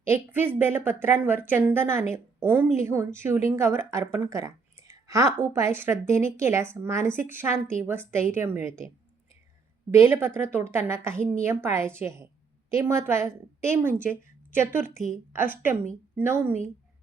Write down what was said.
21 बेलपत्रांवर चंदनाने ओम लिहून शिवलिंगावर अर्पण करा. हा उपाय श्रद्धेने केल्यास मानसिक शांती व स्थैर्य मिळते. बेलपत्र तोडताना काही नियम पाळायचे आहे. ते म्हणजे चतुर्थी, अष्टमी, नवमी.